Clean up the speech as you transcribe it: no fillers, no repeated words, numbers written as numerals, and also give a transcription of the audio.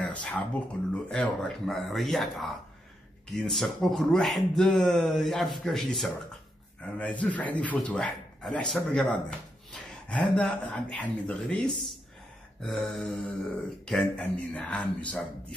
أصحابه يقولوا له إيه وراك ما ريعتها، كي نسرقوا كل واحد يعرف كاش يسرق، ما يلزمش واحد يفوت واحد على حسب القرادات. هذا عبد الحميد غريس كان امين عام وزارة.